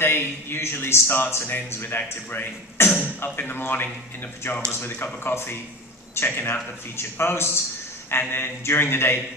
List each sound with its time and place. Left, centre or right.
0.0 s speech: left